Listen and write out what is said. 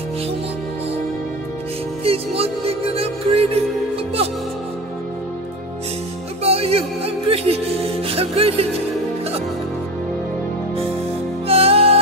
I want more. There's one thing that I'm greedy about. About you. I'm greedy. I'm greedy.